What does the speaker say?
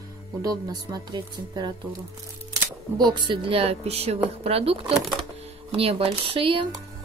Удобно смотреть температуру. Боксы для пищевых продуктов небольшие.